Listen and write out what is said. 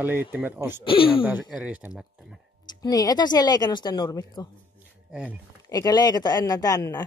Liittimet ostaa ihan täysin eristämättömän. Niin, etä siellä leikannut sitä nurmikkoa? En. Eikä leikata enää tänään.